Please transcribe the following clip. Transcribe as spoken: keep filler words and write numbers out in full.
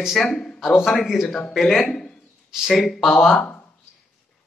গেছেন আর ওখানে গিয়ে যেটা পেলেন সেই পাওয়া।